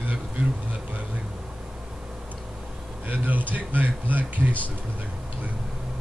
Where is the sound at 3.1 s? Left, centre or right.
Right.